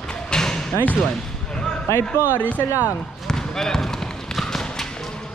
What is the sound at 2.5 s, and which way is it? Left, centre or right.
Speech, right.